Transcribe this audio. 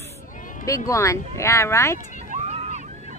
Big one. Yeah, right?